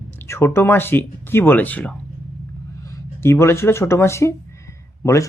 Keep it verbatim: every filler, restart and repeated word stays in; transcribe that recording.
ছোট মাসি কি বলেছিল? কি বলেছিল ছোট মাসি? বলেছিল।